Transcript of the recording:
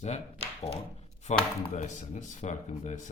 10. Farkındaysanız.